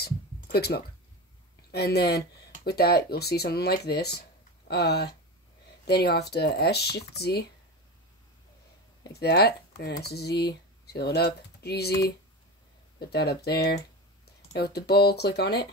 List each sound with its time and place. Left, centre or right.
0.0 s a sound: left
1.7 s speech: left
9.1 s speech: left
13.0 s speech: left